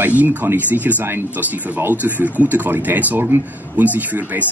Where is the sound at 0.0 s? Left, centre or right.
Right.